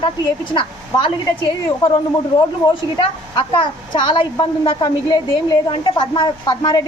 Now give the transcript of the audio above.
చేయించిన వాళ్ళు గిట చేసి ఒక 2-3 రోడ్లు పోసి గిట అక్క చాలా ఇబ్బంది ఉంది అక్క, మిగిలేది ఏం లేదు అంటే పద్మారెడ్డి.